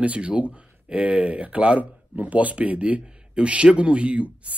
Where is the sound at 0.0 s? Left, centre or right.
Right.